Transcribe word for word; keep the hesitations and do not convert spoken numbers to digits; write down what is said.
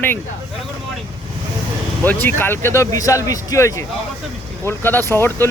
বলছি, কালকে তো বিশাল বৃষ্টি হয়েছে কলকাতা শহরতলি।